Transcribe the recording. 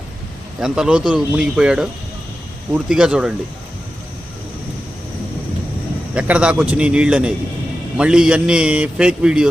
ఎంత లోతు మునిగిపోయాడో పూర్తిగా చూడండి. ఎక్కడ దాకా వచ్చినాయి నీళ్ళు అనేది. మళ్ళీ ఇవన్నీ ఫేక్ వీడియోస్.